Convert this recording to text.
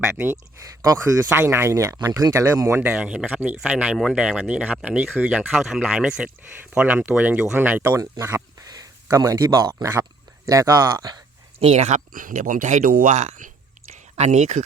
แบบนี้ก็คือไส้ในเนี่ยมันเพิ่งจะเริ่มม้วนแดงเห็นไหมครับนี่ไส้ในม้วนแดงแบบนี้นะครับ อันนี้คือยังเข้าทำลายไม่เสร็จเพราะลำตัวยังอยู่ข้างในต้นนะครับ ก็เหมือนที่บอกนะครับ แล้วก็ นี่นะครับ เดี๋ยวผมจะให้ดูว่า อันนี้คือ